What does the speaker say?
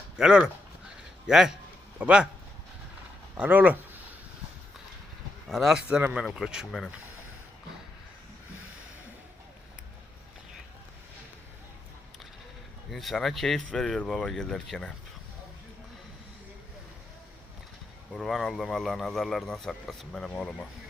Gel oğlum. Gel. Baba. Hani oğlum. Hani aslanım benim, koçum benim. İnsana keyif veriyor baba gelirken hep. Kurban oldum, Allah nazarlardan saklasın benim oğlumu.